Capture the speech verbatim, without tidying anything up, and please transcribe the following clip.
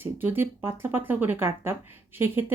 যদি পাতলা পাতলা করে কাটতাম সেক্ষেত্রে।